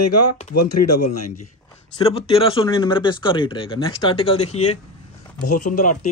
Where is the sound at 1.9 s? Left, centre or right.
Centre.